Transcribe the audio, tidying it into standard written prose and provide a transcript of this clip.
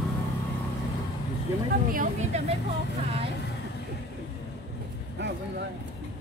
ข้าวเหนียวมีแต่ไม่พอขาย อ้าวไม่เป็นไร